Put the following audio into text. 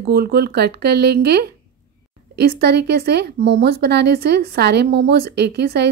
गोल गोल cut कर लेंगे। इस तरीके से मोमोज बनाने से सारे मोमोज एक ही साइज।